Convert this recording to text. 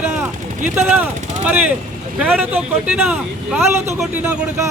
ఇతర మరి పేడతో కొట్టినా, రాళ్లతో కొట్టినా కూడా.